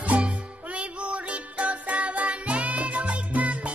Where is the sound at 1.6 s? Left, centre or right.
Right.